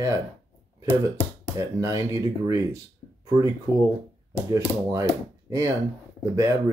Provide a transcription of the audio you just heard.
Pivots at 90 degrees. Pretty cool additional item. And the battery.